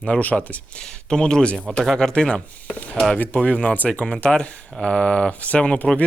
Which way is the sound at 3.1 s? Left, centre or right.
Left.